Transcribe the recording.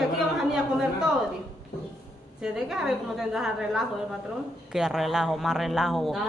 Aquí vamos a venir a comer todo, dijo. Se deja ver cómo tendrás el relajo del patrón. Qué relajo, más relajo.